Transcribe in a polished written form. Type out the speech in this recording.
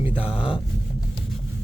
입니다.